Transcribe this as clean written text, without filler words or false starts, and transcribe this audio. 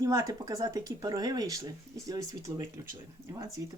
Знімати, показати, які пироги вийшли, і сіли, світло виключили. Іван світить.